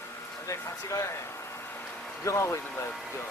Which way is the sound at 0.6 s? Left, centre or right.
Left.